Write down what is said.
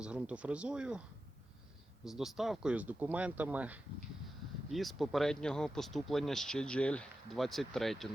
З ґрунтофрезою, з доставкою, з документами і з попереднього поступлення ще GL 23.